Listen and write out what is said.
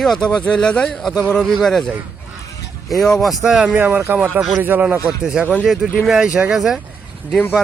অথবা চলে যাই অথবা রবিবারে যাই। এই অবস্থায় আমি আমার খামারটা পরিচালনা করতেছি। এখন যেহেতু ডিমে আইসা গেছে, ডিম।